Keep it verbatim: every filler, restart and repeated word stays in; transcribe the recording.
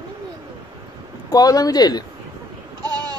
Menino. Qual é o nome dele? É.